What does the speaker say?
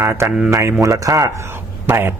กันในมูลค่า 8